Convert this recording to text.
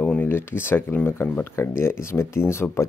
लोगों ने electric cycle में कन्वर्ट कर दिया। इसमें 325।